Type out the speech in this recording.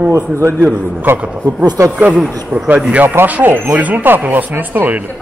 Мы вас не задерживаем. Как это? Вы просто отказываетесь проходить. Я прошел, но результаты вас не устроили.